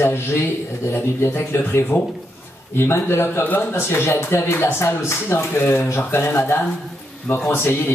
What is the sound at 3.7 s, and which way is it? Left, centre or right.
Speech, left.